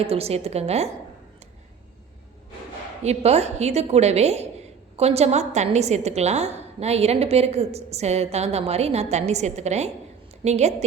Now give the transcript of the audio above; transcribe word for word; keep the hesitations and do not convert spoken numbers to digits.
தூள் சேர்த்துக்கோங்க. இப்போ இது கூடவே கொஞ்சமாக தண்ணி சேர்த்துக்கலாம். நான் இரண்டு பேருக்கு தகுந்த மாதிரி நான் தண்ணி சேர்த்துக்கிறேன். நீங்கள்.